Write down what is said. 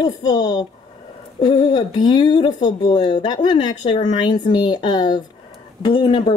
Beautiful. Ooh, a beautiful blue. That one actually reminds me of blue number